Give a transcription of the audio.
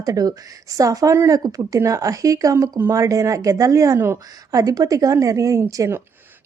అతడు షాఫానునకు పుట్టిన అహీకాము కుమారుడైన గెదల్యాను అధిపతిగా నిర్ణయించెను.